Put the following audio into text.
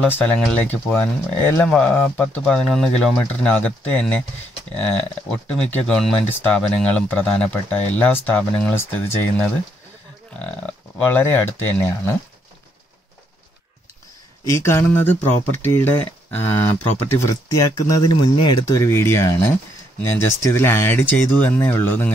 സ്ഥലങ്ങളിലേക്ക് പോകാൻ എല്ലാം 10-11 കിലോമീറ്ററിനകത്ത് തന്നെ ഒട്ടുമിക്ക ഗവൺമെൻറ് സ്ഥാപനങ്ങളും പ്രധാനപ്പെട്ട എല്ലാ സ്ഥാപനങ്ങളും സ്ഥിതി ചെയ്യുന്നത് വളരെ അടുത്ത് തന്നെയാണ്. ഈ കാണുന്നത് പ്രോപ്പർട്ടി വൃത്തിയാക്കുന്നതിന് മുന്നേ എടുത്തൊരു വീഡിയോ ആണ്. ഞാൻ ജസ്റ്റ് ഇതിൽ ആഡ് ചെയ്തു എന്നേ ഉള്ളൂ.